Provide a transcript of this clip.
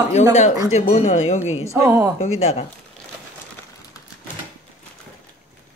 여기다 이제 뭐 넣어? 여기 여기다가.